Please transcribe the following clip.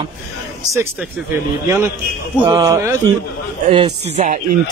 Seks təklif eləyib. Yəni bu hökumət sizə.